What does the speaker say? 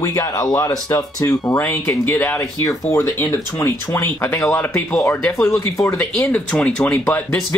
We got a lot of stuff to rank and get out of here for the end of 2020. I think a lot of people are definitely looking forward to the end of 2020, but this